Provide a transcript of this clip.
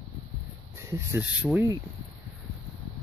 This is sweet.